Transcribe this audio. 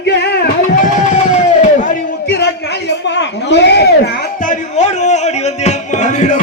அடி உக்கிர காளியம்மா, ஆத்தாடி ஓடி ஓடி வந்திடம்மா.